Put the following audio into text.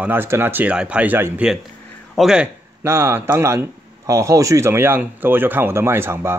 那跟他借来拍一下影片。OK，那当然，好，后续怎么样，各位就看我的卖场吧。